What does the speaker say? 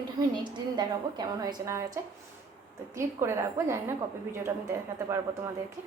আমি নেক্সট দিন দেখাবো কেমন হয়েছে না হয়েছে। তো ক্লিপ করে রাখবো, জানি না কপি ভিডিওটা আমি দেখাতে পারবো তোমাদেরকে।